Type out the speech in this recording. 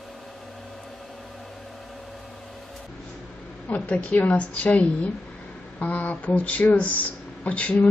Вот такие у нас чаи. Получилось очень